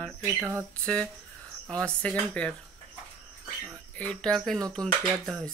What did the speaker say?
আর এটা হচ্ছে আমার সেকেন্ড পেয়ার, এটাকে নতুন পেয়ার দেওয়া হয়েছে।